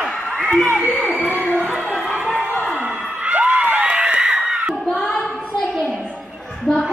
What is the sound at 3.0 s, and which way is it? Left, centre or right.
Music, right.